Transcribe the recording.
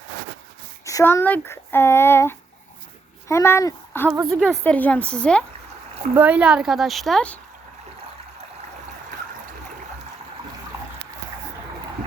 Şu anlık hemen havuzu göstereceğim size. Böyle arkadaşlar.